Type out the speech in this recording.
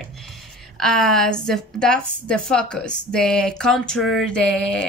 That's the focus, the contour, the